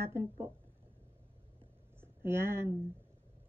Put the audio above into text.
Natin po. Ayan.